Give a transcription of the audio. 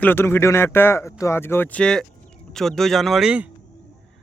নতুন ভিডিও নিয়ে একটা। তো আজকে হচ্ছে 14ই জানুয়ারি।